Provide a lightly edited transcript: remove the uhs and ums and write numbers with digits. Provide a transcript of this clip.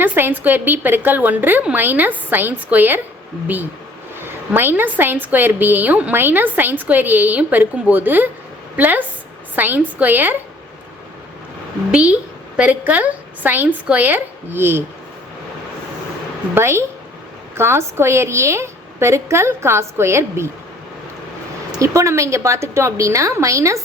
Sine square B பெருக்கல் ஒன்று minus sine square B. Minus sine square பியையும் minus sine square ஏயையும் பெருக்கும்போது plus sine square B பெருக்கல் sine square A by cos square A பெருக்கல் cos square B. இப்போ நம்ம இங்கே பார்த்துக்கிட்டோம் அப்படின்னா மைனஸ்.